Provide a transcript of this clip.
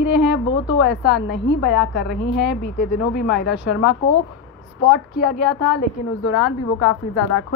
हैं वो तो ऐसा नहीं बयां कर रही हैं। बीते दिनों भी माहिरा शर्मा को स्पॉट किया गया था, लेकिन उस दौरान भी वो काफ़ी ज़्यादा खुश।